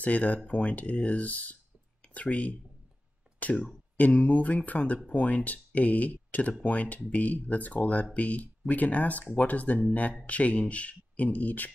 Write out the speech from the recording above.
Say that point is 3, 2. In moving from the point A to the point B, let's call that B, we can ask what is the net change in each